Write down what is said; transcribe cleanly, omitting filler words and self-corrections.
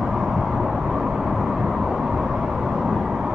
(no speech)